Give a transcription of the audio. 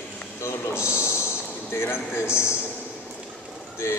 Todos los integrantes de